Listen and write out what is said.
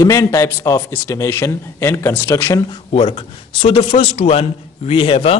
The main types of estimation in construction work. So the first one, we have a